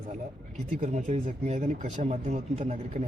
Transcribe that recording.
झाला, किती कर्मचारी जखमी आहेत आणि कशा माध्यमातून त्या नागरिकांनी?